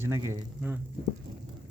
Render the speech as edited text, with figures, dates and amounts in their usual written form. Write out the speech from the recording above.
নাকি?